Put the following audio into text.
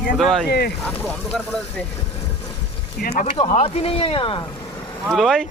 বুধ ভাই। অন্ধকার করে দিচ্ছে। अभी तो हाथ ही नहीं है यहाँ। বুধ ভাই।